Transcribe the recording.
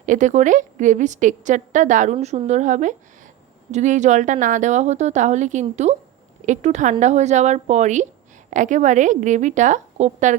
এতে করে গ্রেভির টেক্সচারটা দারুণ সুন্দর হবে। যদি এই জলটা না দেওয়া হতো তাহলে কিন্তু একটু ঠান্ডা হয়ে যাওয়ার পরই একেবারে গ্রেভিটা কোপ্তার।